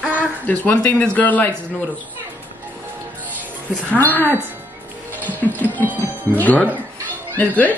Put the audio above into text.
There's one thing this girl likes is noodles. It's hot. It's good? It's good?